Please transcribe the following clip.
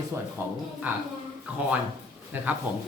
ส่วนของ คอนนะครับผม.